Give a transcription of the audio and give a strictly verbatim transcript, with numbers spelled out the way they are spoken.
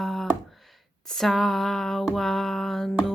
Cała.